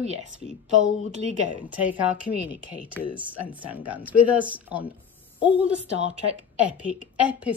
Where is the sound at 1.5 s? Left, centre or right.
Centre.